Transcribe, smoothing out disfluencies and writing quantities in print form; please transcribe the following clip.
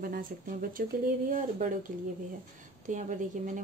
बना सकते हैं, बच्चों के लिए भी है और बड़ों के लिए भी है। तो यहाँ पर देखिए मैंने।